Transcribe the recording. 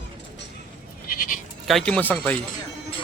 काय किंमत सांगता ही?